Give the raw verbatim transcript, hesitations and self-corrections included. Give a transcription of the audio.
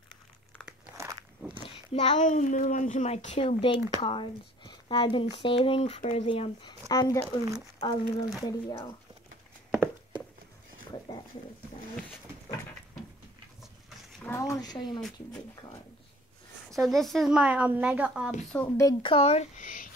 Now we move on to my two big cards that I've been saving for the um, end of, of the video. Put that to the side. Now I want to show you my two big cards. So this is my um, Mega Absol big card.